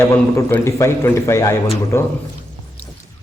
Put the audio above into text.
ಬಂದ್ಬಿಟ್ಟು 25 25 ಆಯ ಬಂದ್ಬಿಟ್ಟು.